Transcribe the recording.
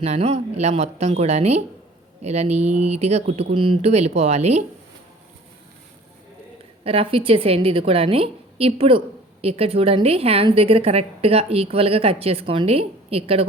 ఇలా మొత్తం కూడాని ఇలా నీట్గా కుట్టుకుంటూ వెళ్ళిపోవాలి. రఫ్ ఇచ్చేసేయండి ఇది కూడాని. ఇప్పుడు ఇక్కడ చూడండి, హ్యాండ్స్ దగ్గర కరెక్ట్గా ఈక్వల్గా కట్ చేసుకోండి. ఇక్కడ.